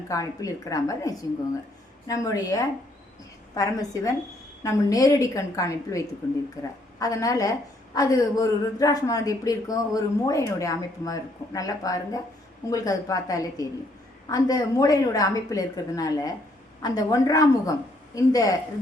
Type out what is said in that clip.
கண்காணிப்பில் இருக்கிற மாதிரி வச்சுக்கோங்க. நம்முடைய பரமசிவன் நம்ம நேரடி கண்காணிப்பில் வைத்து கொண்டிருக்கிறார். அதனால் அது ஒரு ருத்ராட்சமானது எப்படி இருக்கும், ஒரு மூளையினுடைய அமைப்பு மாதிரி இருக்கும். நல்லா பாருங்கள், உங்களுக்கு அது பார்த்தாலே தெரியும். அந்த மூளையினுடைய அமைப்பில் இருக்கிறதுனால அந்த ஒன்றாம் முகம் இந்த.